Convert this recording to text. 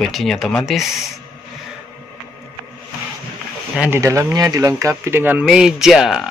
Kuncinya otomatis. Dan di dalamnya dilengkapi dengan meja.